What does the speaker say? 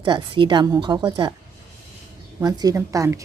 จะสีดำของเขาก็จะ เหมือนสีน้ำตาล